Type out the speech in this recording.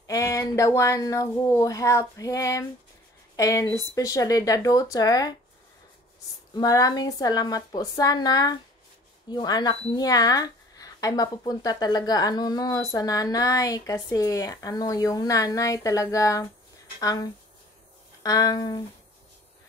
And the one who helped him, and especially the daughter, maraming salamat po. Sana yung anak niya ay mapupunta talaga ano no sa nanay, kasi ano yung nanay talaga ang